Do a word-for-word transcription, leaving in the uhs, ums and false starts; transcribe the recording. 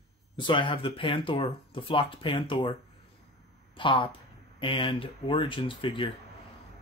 So I have the Panthor, the Flocked Panthor pop and Origins figure.